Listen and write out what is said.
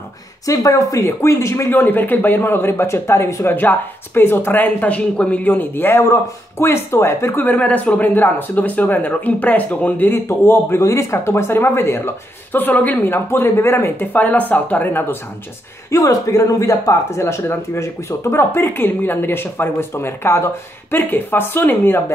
Se vai a offrire 15 milioni, perché il Bayern Monaco dovrebbe accettare, visto che ha già speso 35 milioni di euro? Questo è, per cui per me adesso lo prenderanno, se dovessero prenderlo in prestito con diritto o obbligo di riscatto, poi staremo a vederlo. So solo che il Milan potrebbe veramente fare l'assalto a Renato Sanches. Io ve lo spiegherò in un video a parte se lasciate tanti mi piace qui sotto, però perché il Milan riesce a fare questo mercato? Perché Fassone e Mirabelli